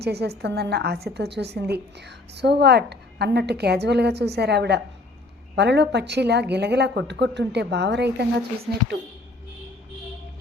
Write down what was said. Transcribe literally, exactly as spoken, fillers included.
చేసేస్తుందన్న ఆశతో చూసింది. So what అన్నట్టు క్యాజువల్గా చూశారావిడ. వలలో పక్షిలా గిలగిలా కొట్టుకొట్టుంటే భావరహితంగా చూసినట్టు.